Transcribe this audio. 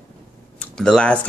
The last